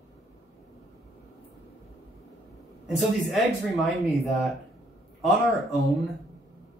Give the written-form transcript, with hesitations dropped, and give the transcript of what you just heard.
And so these eggs remind me that on our own,